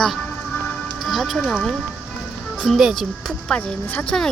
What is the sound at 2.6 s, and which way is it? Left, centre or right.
Speech, centre.